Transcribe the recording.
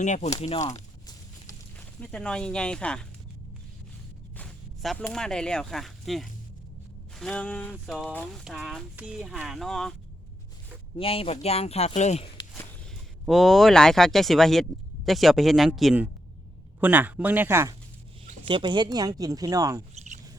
เนี่ยผุนพี่น้อง มีแต่หนอใหญ่ๆค่ะ สับลงมาได้แล้วค่ะ นี่ หนึ่งสองสามสี่ห้าหนอ ใหญ่บักอย่างคักเลย โอ้ยหลายคักจักสิว่าเฮ็ดจักสิเอาไปเฮ็ดหยังกิน พุ่นน่ะเบิ่งเนี่ยค่ะ สิเอาไปเฮ็ดอิหยังกินพี่น้อง